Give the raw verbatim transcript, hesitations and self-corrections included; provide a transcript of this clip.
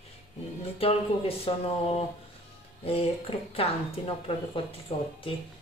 Li tolgo che sono eh, croccanti, non proprio cotti cotti.